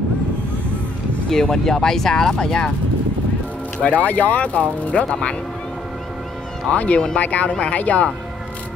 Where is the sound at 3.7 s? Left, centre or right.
Left.